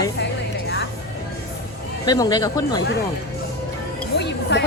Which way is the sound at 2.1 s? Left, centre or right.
Centre.